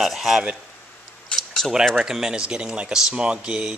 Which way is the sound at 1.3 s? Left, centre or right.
Centre.